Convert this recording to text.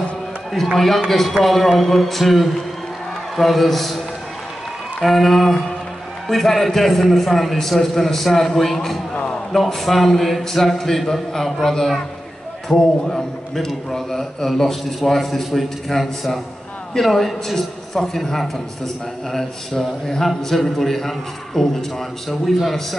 He's my youngest brother. I've got two brothers. And we've had a death in the family, so it's been a sad week. Not family exactly, but our brother Paul, our middle brother, lost his wife this week to cancer. You know, it just fucking happens, doesn't it? And it happens, everybody, it happens all the time. So we've had a sad